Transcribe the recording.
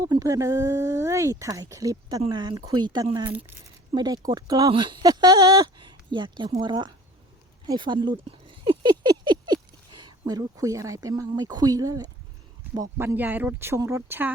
เพื่อนๆเอ้ย ถ่ายคลิปตั้งนาน คุยตั้งนาน ไม่ได้กดกล้อง อยากจะหัวเราะ ให้ฟันหลุด ไม่รู้คุยอะไรไปมั่งไม่คุยแล้วแหละ บอกบรรยายรสชาติ